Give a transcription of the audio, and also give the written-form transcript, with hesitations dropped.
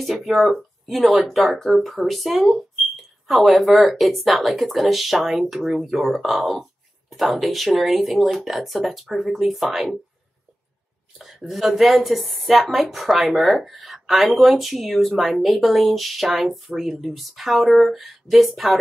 If you're, you know, a darker person. However, it's not like it's going to shine through your foundation or anything like that. So that's perfectly fine. So then to set my primer, I'm going to use my Maybelline Shine Free Loose Powder. This powder